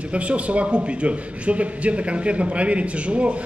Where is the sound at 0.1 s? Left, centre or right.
Right.